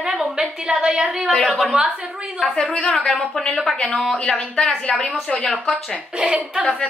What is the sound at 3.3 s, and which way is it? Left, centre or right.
Speech, centre.